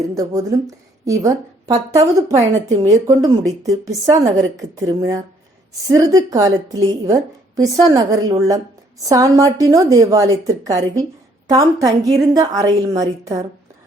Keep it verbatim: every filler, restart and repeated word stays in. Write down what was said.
இருந்தபோதிலும் இவர் பத்தாவது பயணத்தை மேற்கொண்டு முடித்து பிசா நகருக்கு திரும்பினார். சிறிது காலத்திலே இவர் பிசா நகரில் உள்ள சான் மார்டினோ தேவாலயத்திற்கு அருகில் தாம் தங்கியிருந்த அறையில் மரித்தார்.